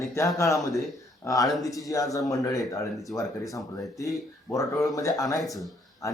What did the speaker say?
आणि त्या काळामध्ये आळंदीची जी आज मंडळी आहेत, आळंदीची वारकरी संप्रदाय, ती बोराटोळमध्ये आणायचं. आणि